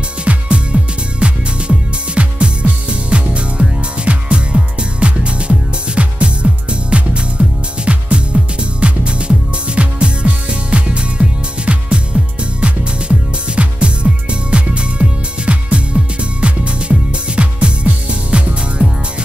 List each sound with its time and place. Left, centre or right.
0.2 s music: right